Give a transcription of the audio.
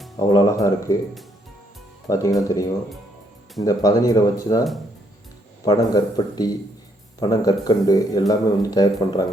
அவ்வளோ அழகாக இருக்குது. பார்த்தீங்கன்னா தெரியும். இந்த பதநீரை வச்சு தான் பனங்கருப்பட்டி, பனங்கற்கண்டு எல்லாமே வந்து தயார் பண்ணுறாங்க.